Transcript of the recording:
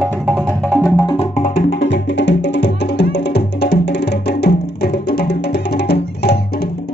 (no speech)